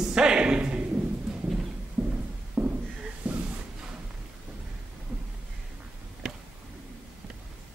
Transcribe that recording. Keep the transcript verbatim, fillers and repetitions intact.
Seguiti.